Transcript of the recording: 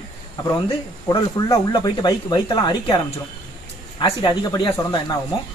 அப்புறம் வந்து குடல் ஃபுல்லாக உள்ளே போயிட்டு வயிற்றெல்லாம் அரிக்க ஆரம்பிச்சிடும். ஆசிட் அதிகப்படியாக சுரந்தா என்ன ஆகுமோ.